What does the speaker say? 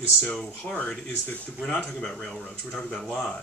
Is so hard is that we're not talking about railroads, we're talking about lives.